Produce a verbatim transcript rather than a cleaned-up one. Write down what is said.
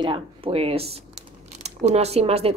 Pues uno así más de